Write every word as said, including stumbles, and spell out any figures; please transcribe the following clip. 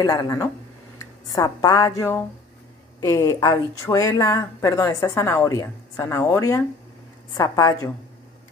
Pelarla, ¿no? Zapallo, eh, habichuela, perdón, esta es zanahoria, zanahoria, zapallo.